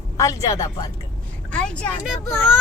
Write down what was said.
Aljada park.